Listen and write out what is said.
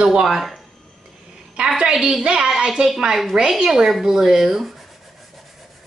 The water. After I do that, I take my regular blue.